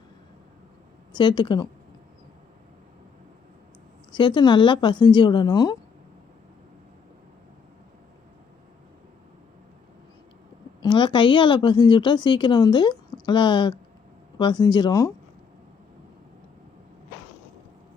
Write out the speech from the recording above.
சேர்த்துக்கணும். சேர்த்து நல்லா பசைஞ்சு விடணும். நல்லா கையால் பசைஞ்சு விட்டால் சீக்கிரம் வந்து நல்லா பசைஞ்சிரும்.